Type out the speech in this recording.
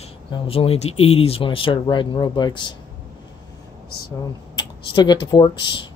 I was only in the 80s when I started riding road bikes. So, still got the forks.